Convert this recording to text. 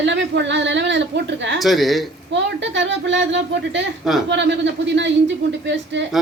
எல்லாமே போடலாம். அதில் எல்லாமே அதில் போட்டிருக்கேன். சரி. போட்டு கருவேப்பிலை இதெல்லாம் போட்டுட்டு போகிற மாதிரி கொஞ்சம் புதினா, இஞ்சி பூண்டு பேஸ்ட்டு.